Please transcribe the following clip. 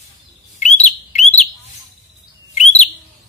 (no speech)